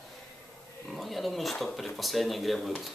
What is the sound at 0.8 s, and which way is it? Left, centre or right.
Speech, centre.